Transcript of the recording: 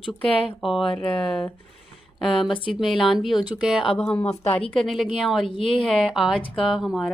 चुका है और मस्जिद में ऐलान भी हो चुका है। अब हम अफ्तारी करने लगे हैं और ये है आज का हमारा।